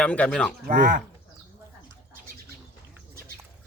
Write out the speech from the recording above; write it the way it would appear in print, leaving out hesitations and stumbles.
บเหมือนกันพี่น้อง ว่า